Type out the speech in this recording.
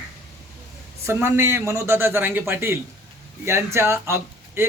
सन्माननीय मनोजदादा जरांगे पाटील यांच्या एक.